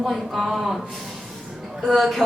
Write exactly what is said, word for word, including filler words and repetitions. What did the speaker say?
거니까. 그.